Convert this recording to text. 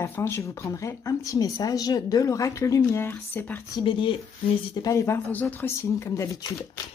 À la fin, je vous prendrai un petit message de l'oracle lumière. C'est parti Bélier, n'hésitez pas à aller voir vos autres signes comme d'habitude.